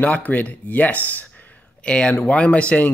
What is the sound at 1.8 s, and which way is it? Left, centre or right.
Speech, left.